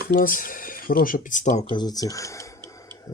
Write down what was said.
У нас хороша підставка з оцих.